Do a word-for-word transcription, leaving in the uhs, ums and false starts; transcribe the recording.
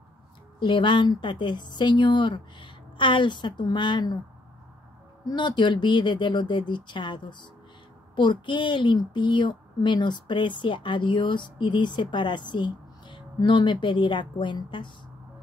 Levántate, Señor, alza tu mano. No te olvides de los desdichados. ¿Por qué el impío menosprecia a Dios y dice para sí, no me pedirá cuentas?